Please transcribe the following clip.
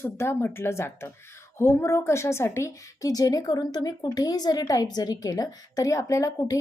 सुद्धा म्हटलं जातं. होम रो कशासाठी, की जेणेकरून तुम्ही कुठेही जरी टाईप जरी केलं तरी आपल्याला कुठे.